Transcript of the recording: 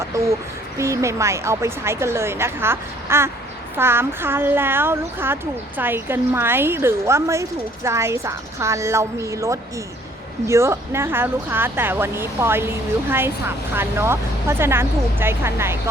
ประตูปีใหม่ ๆ เอาไปใช้กันเลยนะคะอ่ะสามคันแล้วลูกค้าถูกใจกันไหมหรือว่าไม่ถูกใจ3คันเรามีรถอีกเยอะนะคะ ลูกค้าแต่วันนี้ปอยรีวิวให้ 3 คันเนาะเพราะฉะนั้นถูกใจคันไหนก็